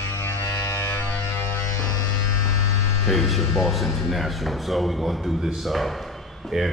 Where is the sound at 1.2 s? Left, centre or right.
Left.